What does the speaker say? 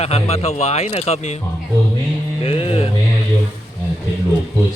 หารมาถวายนะครับนี่ ของโอแม่ เด้อ โอแม่อยู่เป็นหลวงปู่